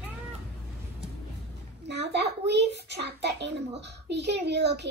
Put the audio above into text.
Now that we've trapped the animal, we can relocate.